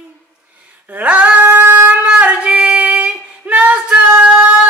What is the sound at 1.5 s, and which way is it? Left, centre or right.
Shofar, right.